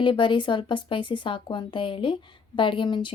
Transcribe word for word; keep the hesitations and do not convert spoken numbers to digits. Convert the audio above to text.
ಇಲ್ಲಿ ಬರೀ ಸ್ವಲ್ಪ ಸ್ಪೈಸಿ ಸಾಕು ಅಂತ ಹೇಳಿ ಬ್ಯಾಡಗಿ ಮೆಣಸಿನ್ಕಾಯಿ.